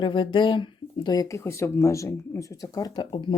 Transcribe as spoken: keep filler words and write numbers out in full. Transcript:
Приведе до якихось обмежень. Ось ця карта обмежень.